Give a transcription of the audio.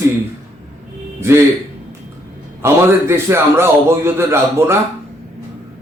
যে আমাদের দেশে আমরা অবৈধদের রাখবো না।